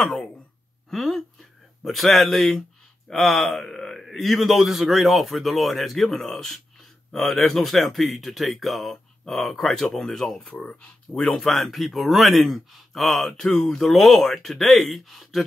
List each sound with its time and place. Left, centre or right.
0.8 s a sound: centre
3.1 s a man's voice: centre
10.6 s speech: centre
11.3 s a man's voice: centre